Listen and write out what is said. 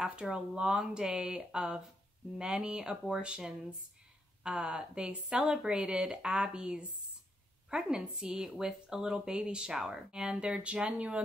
After a long day of many abortions, they celebrated Abby's pregnancy with a little baby shower, and their genuine.